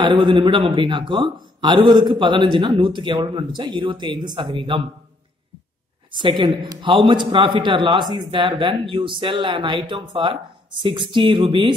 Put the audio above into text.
60 நிமிடம் அப்படின்னாக்கும் 60க்கு 15னா 100க்கு எவ்வளோன்னு கண்டுபிடிச்சா 25%. Second, how much profit or loss is there when you sell an item for 60 rupees?